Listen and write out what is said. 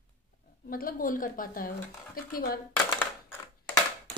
मतलब गोल कर पाता है वो, कितनी बार।